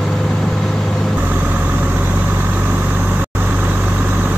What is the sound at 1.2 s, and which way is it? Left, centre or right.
Vehicle, right.